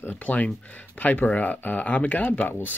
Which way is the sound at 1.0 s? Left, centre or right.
Left.